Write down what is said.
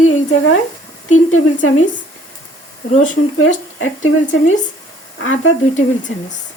এই জায়গায় 3 টেবিল চামচ রসুন পেস্ট, 1 টেবিল চামচ আদা, 2 টেবিল চামচ।